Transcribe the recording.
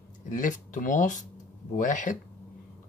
ال leftmost بواحد.